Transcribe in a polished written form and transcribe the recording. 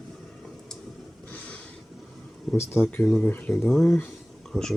Ось так він виглядає. Покажу.